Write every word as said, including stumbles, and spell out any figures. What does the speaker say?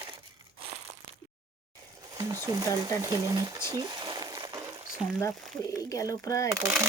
মুসুর ডালটা ঢেলে নিচ্ছি। সন্ধ্যা হয়েই গেল প্রায়, কখন।